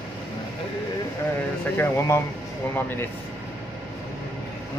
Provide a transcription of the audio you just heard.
Second, one more minute.